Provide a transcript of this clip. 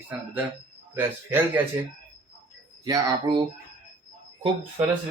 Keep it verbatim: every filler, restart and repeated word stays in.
બધા પ્રયાસ ફેલ ગયા છે. જ્યાં આપણું ખૂબ સરસ.